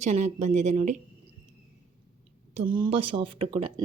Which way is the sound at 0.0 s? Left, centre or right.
Right.